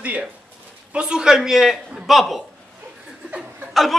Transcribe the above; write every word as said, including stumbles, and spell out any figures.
D F. Posłuchaj mnie, babo. Albo